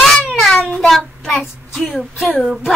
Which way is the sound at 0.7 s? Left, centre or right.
Centre.